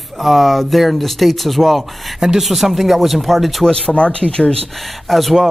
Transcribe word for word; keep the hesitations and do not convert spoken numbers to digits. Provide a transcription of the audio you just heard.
uh, there in the States as well. And this was something that was imparted to us from our teachers as well.